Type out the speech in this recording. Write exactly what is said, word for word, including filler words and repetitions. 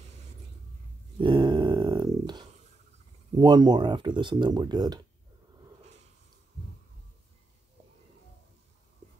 And one more after this, and then we're good.